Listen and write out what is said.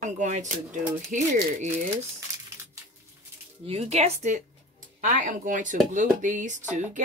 I'm going to do here is, you guessed it, I am going to glue these together.